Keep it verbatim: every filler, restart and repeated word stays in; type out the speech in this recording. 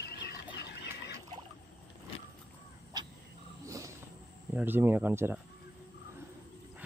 ഈ അടിച്ച മീനെ കാണിച്ചു തരാം.